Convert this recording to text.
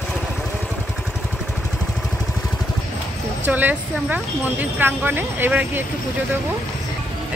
চলে এসেছি আমরা মন্দির প্রাঙ্গণে, এবারে গিয়ে একটু পুজো দেবো।